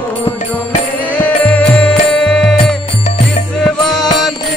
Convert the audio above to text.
जो मेरे, किस बात।